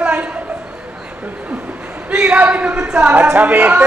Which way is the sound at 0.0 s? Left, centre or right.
Right.